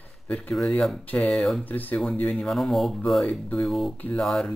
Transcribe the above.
Perché praticamente, cioè, ogni 3 secondi venivano mob e dovevo killarli.